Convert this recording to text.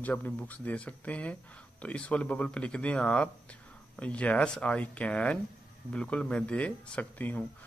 मुझे अपनी बुक्स दे सकते हैं? तो इस वाले बबल पे लिख दें आप, "Yes, I can", बिल्कुल मैं दे सकती हूँ।